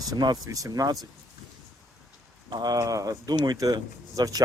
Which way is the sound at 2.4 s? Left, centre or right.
Right.